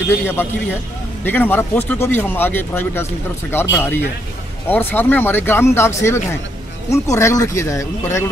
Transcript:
भी है, बाकी भी है, लेकिन हमारा पोस्टल को भी हम आगे प्राइवेटाइजेशन की तरफ सरकार बढ़ा रही है। और साथ में हमारे ग्रामीण डाक सेवक हैं, उनको रेगुलर किया जाए, उनको रेगुलर।